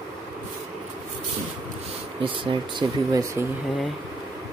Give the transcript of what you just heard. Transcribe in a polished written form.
इस साइड से भी वैसे ही है।